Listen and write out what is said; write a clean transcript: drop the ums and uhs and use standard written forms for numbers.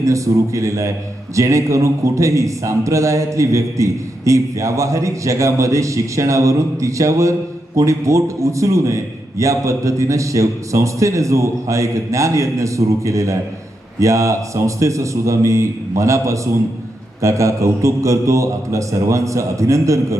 सुरू केलेला आहे, जेणेकरून कुठेही संप्रदायातली व्यक्ती ही व्यावहारिक जगामध्ये शिक्षणावरून तिच्यावर कोणी बोट उचलू नये या पद्धतीनं संस्थेने जो हा एक ज्ञानयज्ञ सुरू केलेला आहे, या संस्थेचं सुद्धा मी मनापासून काका कौतुक करतो, आपला सर्वांचं अभिनंदन करतो.